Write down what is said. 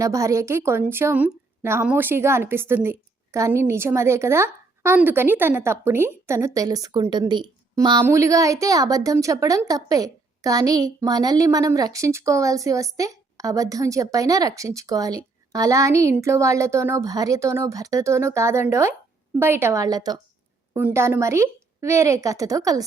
భార్యకి కొంచెం నామోషిగా అనిపిస్తుంది. కానీ నిజమదే కదా, అందుకని తన తప్పుని తను తెలుసుకుంటుంది. మామూలుగా అయితే అబద్ధం చెప్పడం తప్పే, కానీ మనల్ని మనం రక్షించుకోవాల్సి వస్తే అబద్ధం చెప్పైనా రక్షించుకోవాలి. అలా అని ఇంట్లో వాళ్లతోనో భార్యతోనో భర్తతోనో కాదండోయ్, బయట వాళ్లతో. ఉంటాను మరి, వేరే కథతో కలుస్తాను.